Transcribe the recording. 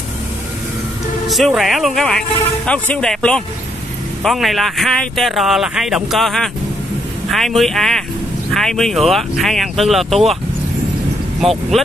Siêu rẻ luôn các bạn, siêu đẹp luôn. Con này là 2TR là hai động cơ ha, 20A, 20 ngựa, 2400 là tua, 1 lít.